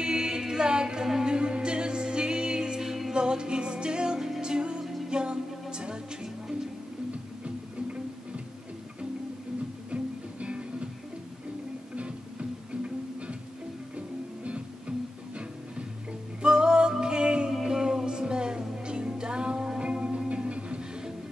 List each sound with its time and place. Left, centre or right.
0.0 s a capella: centre
1.0 s music: centre
1.3 s music: right
9.8 s music: right
12.0 s music: right